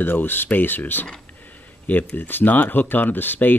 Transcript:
Those spacers. If it's not hooked onto the spacer,